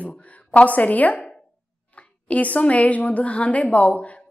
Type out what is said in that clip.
Qual seria? Isso mesmo, do handebol.